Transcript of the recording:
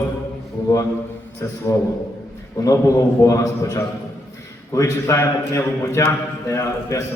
Було це Слово. Воно було у Бога спочатку. Коли читаємо книгу Буття, де описано